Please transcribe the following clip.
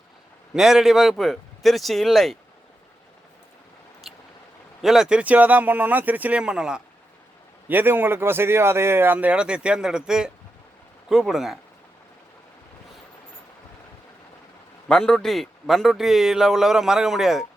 நேரடி வகுப்பு திருச்சி இல்லை. இல்லை திருச்சியில் தான் பண்ணோன்னா திருச்சிலையும் பண்ணலாம். எது உங்களுக்கு வசதியோ அதை அந்த இடத்தை தேர்ந்தெடுத்து கூப்பிடுங்க. பண்ருட்டியில் உள்ளவரை மறக்க முடியாது.